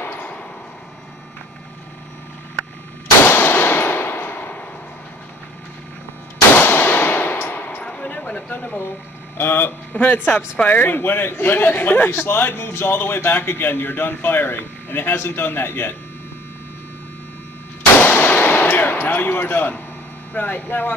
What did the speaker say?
How do I know when I've done them all? When it stops firing? When the slide moves all the way back again, you're done firing, and it hasn't done that yet. There, now you are done. Right, now